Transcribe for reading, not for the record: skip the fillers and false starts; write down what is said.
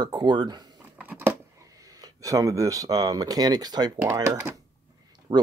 Cord, some of this mechanics type wire.